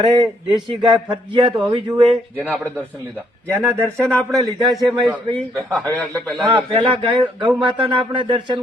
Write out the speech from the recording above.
ઘરે દેશી ગાય ફરજિયાત હોવી જોઈએ. જેના આપણે દર્શન લીધા. જેના દર્શન આપણે લીધા છે મહેશભાઈ. આવ્યા એટલે પહેલા. હા, પેલા ગાય ગૌ માતાના આપણે દર્શન.